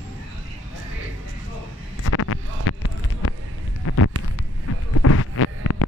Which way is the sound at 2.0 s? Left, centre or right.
Left.